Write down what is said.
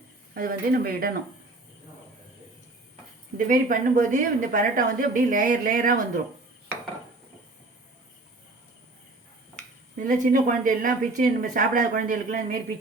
அது வந்து நம்ம இடணும். இந்த மாரி பண்ணும்போது இந்த பரோட்டா வந்து அப்படியே லேயர் லேயராக வந்துடும். இதெல்லாம் சின்ன குழந்தைகள்லாம் பிச்சு நம்ம சாப்பிடாத குழந்தைகளுக்கெல்லாம் இதுமாரி பிச்சு.